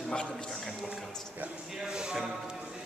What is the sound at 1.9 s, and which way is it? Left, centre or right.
Speech, centre.